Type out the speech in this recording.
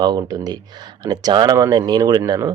బాగుంటుంది అని చాలా మంది నేను కూడా విన్నాను.